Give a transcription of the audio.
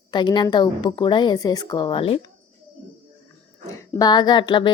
తగినంత ఉప్పు కూడా వేసేసుకోవాలి. బాగా అట్లా.